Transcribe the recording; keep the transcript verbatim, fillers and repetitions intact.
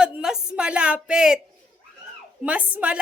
Mas malapit. Mas malapit.